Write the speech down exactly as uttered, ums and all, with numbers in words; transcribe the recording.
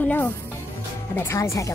No. I bet it's hot as heck up.